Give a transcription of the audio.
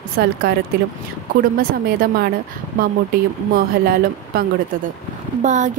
സൽക്കാരത്തിലും കുടുംബസമേതമാണ് മമ്മൂട്ടിയും മോഹൻലാലും പങ്കെടുത്തത്. ഭാഗ്യ.